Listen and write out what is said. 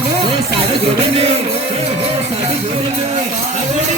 சடுகுடுன்னு, சடுகுடுன்னு.